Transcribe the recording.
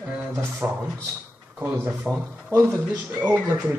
The front, call it the front. All the